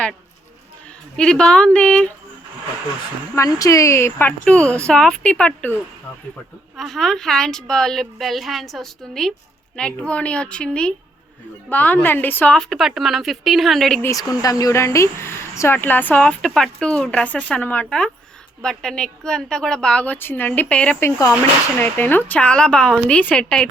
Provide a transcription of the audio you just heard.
ఇది బాగుంది. పట్టు వస్తుంది. మంచి పట్టు, సాఫ్ట్ పట్టు. సాఫ్ట్ పట్టు. ఆహా, hands bell hands వస్తుంది. నెట్ ఓని వచ్చింది. బాగుందండి. సాఫ్ట్ పట్టు మనం 1500కి తీసుకుంటాం చూడండి. సో అట్లా సాఫ్ట్ పట్టు డ్రెస్సెస్ అనమాట. బట్ నెక్ అంతా కూడా బాగా వచ్చిందండి. పేరపింగ్ కాంబినేషన్ అయితేను చాలా బాగుంది సెట్ అయితే.